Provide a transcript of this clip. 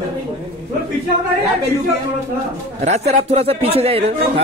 राज sir आप थोड़ा सा पीछे जाइए ना।